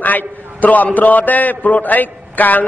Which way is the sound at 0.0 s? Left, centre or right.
Left.